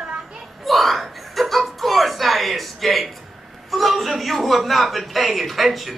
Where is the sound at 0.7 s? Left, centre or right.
Centre.